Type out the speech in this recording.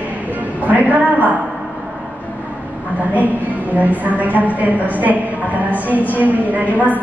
これからはまたね、みのりさんがキャプテンとして新しいチームになります。